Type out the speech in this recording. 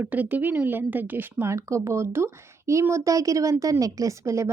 ಕೊಟ್ಟಿರ್ತೀವಿ, ನೀವು length adjust ಮಾಡ್ಕೋಬೋದು. ಈ ಮುದ್ದಾಗಿರುವಂಥ ನೆಕ್ಲೆಸ್ ಬೆಲೆ.